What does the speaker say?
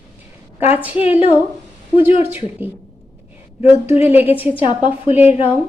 কাছে এলো পুজোর ছুটি, রোদ্দুরে লেগেছে চাঁপা ফুলের রং।